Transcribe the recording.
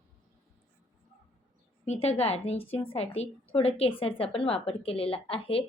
मी इथं गार्निशिंगसाठी थोडं केसरचा पण वापर केलेला आहे.